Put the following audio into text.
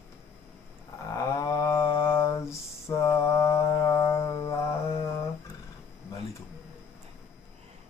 Assalamualaikum.